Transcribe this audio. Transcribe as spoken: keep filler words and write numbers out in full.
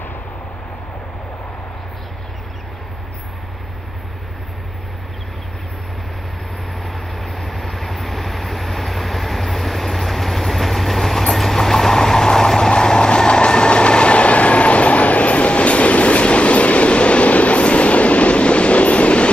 (no speech)